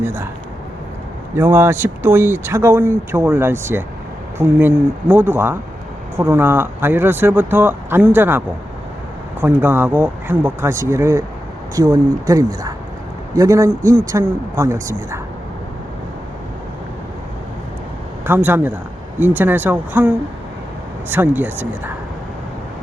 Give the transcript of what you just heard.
영하 10도의 차가운 겨울 날씨에 국민 모두가 코로나 바이러스로부터 안전하고 건강하고 행복하시기를 기원드립니다. 여기는 인천광역시입니다. 감사합니다. 인천에서 황선기였습니다.